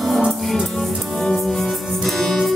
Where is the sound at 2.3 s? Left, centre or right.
Centre.